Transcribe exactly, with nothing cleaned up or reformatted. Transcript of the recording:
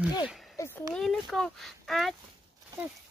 It's need to go at the.